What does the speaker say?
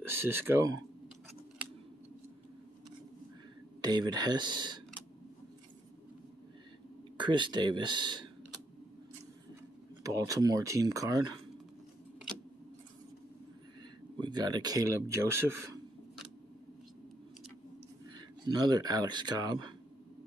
Cisco, David Hess, Chris Davis, Baltimore team card. We got a Caleb Joseph, another Alex Cobb.